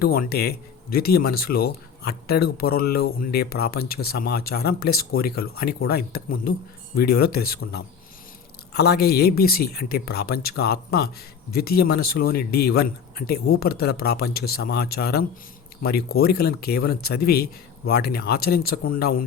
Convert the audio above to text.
2 అంటే ద్వితీయ మనసులో అట్టడుగు పొరల్లో ఉండే ప్రాపంచిక సమాచారం ప్లస్ కోరికలు అని కూడా ఇంతకుముందు వీడియోలో తెలుసుకున్నాం. అలాగే ABC అంటే ప్రాపంచిక ఆత్మ ద్వితీయ మనసులోని D1 అంటే ఉపరితల ప్రాపంచిక సమాచారం మరియు కోరికలను కేవలం చదివి వాటిని ఆచరించకుండా.